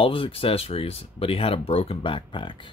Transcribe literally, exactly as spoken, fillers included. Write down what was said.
All of his accessories, but he had a broken backpack.